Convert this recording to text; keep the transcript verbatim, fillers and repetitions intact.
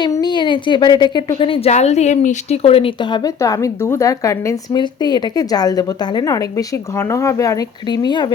এমনি এনেছি। এবার এটাকে একটুখানি জাল দিয়ে মিষ্টি করে নিতে হবে। তো আমি দুধ আর কনডেন্স মিল্ক দিয়ে এটাকে জাল দেবো, তাহলে না অনেক বেশি ঘন হবে, অনেক ক্রিমি হবে।